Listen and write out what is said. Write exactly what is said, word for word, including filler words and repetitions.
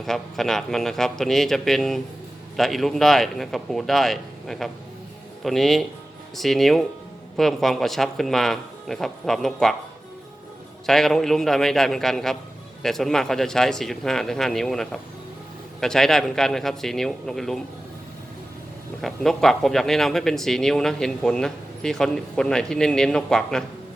ครับขนาดมันนะครับ ตัวนี้จะเป็น ไดอีลุ่มได้นะครับปูดได้นะครับ ตัวนี้ สี่ นิ้วเพิ่มความกระชับขึ้นมานะครับสำหรับนกกวัก ใช้กับนกอีลุ่มได้ไม่ได้เหมือนกันครับ แต่ส่วนมากเขาจะใช้ สี่จุดห้า หรือ ห้า นิ้วนะครับ ก็ใช้ได้เหมือนกันนะครับ สี่ นิ้วนกอีลุ่ม นะครับนกกวักผมอยากแนะนำให้เป็น สี่ นิ้วนะเห็นผลนะที่เขาคนไหนที่เน้นๆนกกวักนะ